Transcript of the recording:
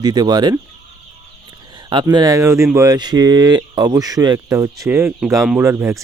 দিতে পারেন। আপনার 11 দিন বয়সে অবশ্যই একটা হচ্ছে গামবোরোর ভ্যাকসিন।